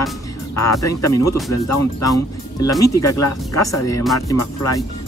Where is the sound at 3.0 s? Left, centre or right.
Left.